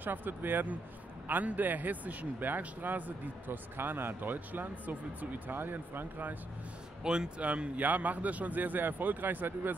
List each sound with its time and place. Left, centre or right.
0.0 s a man's voice: right
5.6 s speech: right
7.0 s speech: right
7.4 s speech: right
7.8 s a man's voice: right